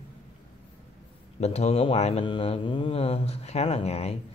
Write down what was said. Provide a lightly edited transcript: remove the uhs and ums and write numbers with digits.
Bình thường ở ngoài mình cũng khá là ngại.